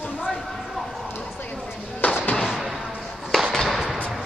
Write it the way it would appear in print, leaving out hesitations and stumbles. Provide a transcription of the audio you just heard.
It looks like I'm trying to.